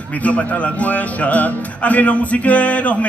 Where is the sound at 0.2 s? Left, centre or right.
Left.